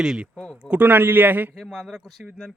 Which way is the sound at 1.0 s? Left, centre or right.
Right.